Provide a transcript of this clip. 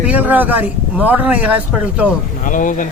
PL రావు గారి modern I హాస్పిటల్తో.